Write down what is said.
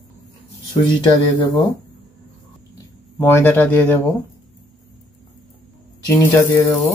সুজিটা দিয়ে দেব, ময়দাটা দিয়ে দেব, চিনিটা দিয়ে দেব।